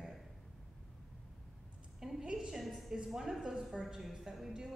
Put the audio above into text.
And patience is one of those virtues that we do